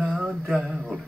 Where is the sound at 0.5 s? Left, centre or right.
Centre.